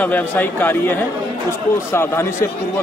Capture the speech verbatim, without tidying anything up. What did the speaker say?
व्यावसायिक कार्य है उसको सावधानी से पूर्वक।